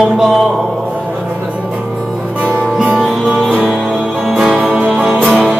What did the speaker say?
Born.